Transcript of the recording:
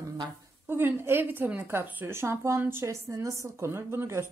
Bugün E vitamini kapsülü şampuanın içerisine nasıl konur bunu göstereceğim.